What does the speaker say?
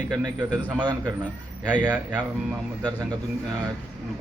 करणं किंवा त्याचं समाधान करणं ह्या ह्या ह्या मतदारसंघातून.